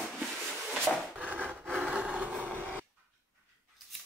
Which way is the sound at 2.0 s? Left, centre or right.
Right.